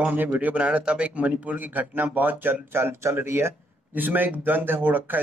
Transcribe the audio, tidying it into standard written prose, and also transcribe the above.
हम ये वीडियो बना रहे हैं तब एक मणिपुर की घटना बहुत चल रही है, जिसमें एक द्वंद्व हो रखा है।